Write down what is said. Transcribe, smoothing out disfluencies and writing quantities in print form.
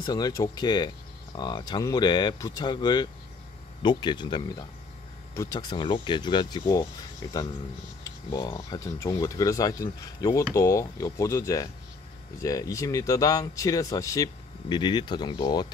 성을 좋게 작물의 부착을 높게 해준답니다. 부착성을 높게 해줘가지고 일단 뭐 하여튼 좋은 것 같아요. 그래서 하여튼 요것도 요 보조제 이제 20리터당 7에서 10ml 정도.